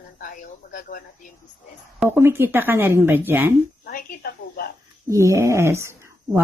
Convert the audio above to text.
Lang tayo, magagawa natin yung business. O, kumikita ka na rin ba dyan? Makikita po ba? Yes.